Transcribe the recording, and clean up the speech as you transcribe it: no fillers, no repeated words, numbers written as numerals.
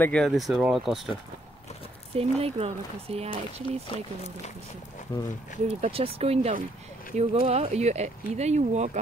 Like this roller coaster. Same like roller coaster, yeah. Actually, it's like a roller coaster. But just going down. You go up. You either you walk.